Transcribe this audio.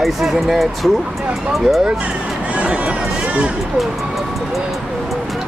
Ice is in there too. You heard? That's stupid.